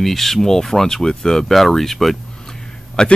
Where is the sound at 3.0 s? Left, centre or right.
Centre.